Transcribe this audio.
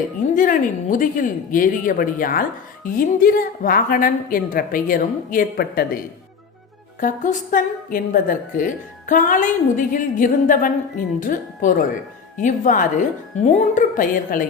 இந்திரனின் முதுகில் ஏறியபடியால் இந்திர வாகனன் என்ற பெயரும் ஏற்பட்டது. ககுஸ்தன் என்பதற்கு காளை முதுகில் இருந்தவன் என்று பொருள். இவ்வாறு மூன்று பெயர்களை